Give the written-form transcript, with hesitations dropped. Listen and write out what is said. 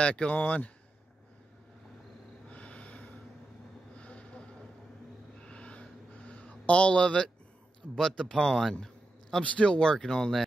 Back on. All of it but the pond. I'm still working on that.